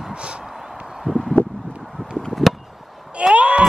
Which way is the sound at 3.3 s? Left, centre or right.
Right.